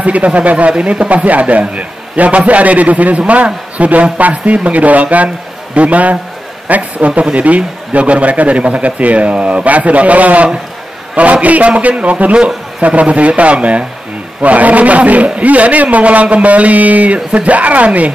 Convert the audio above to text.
Kita sampai saat ini itu pasti ada. Yang pasti ada di sini semua sudah pasti mengidolakan Bima X untuk menjadi jagoan mereka dari masa kecil. Pasti dong. Kalau kita mungkin waktu dulu Satria Baja Hitam ya. Wah, ini pasti, iya, ini mengulang kembali sejarah nih.